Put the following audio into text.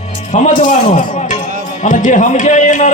સમજવાનો અને જે સમજ્યા એના.